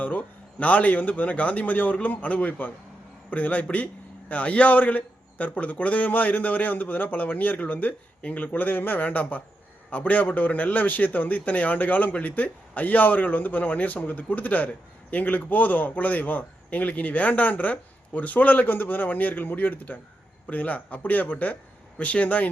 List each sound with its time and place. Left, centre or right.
0.0 s a man's voice: left